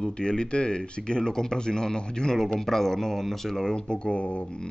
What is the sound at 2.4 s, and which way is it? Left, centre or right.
Speech, centre.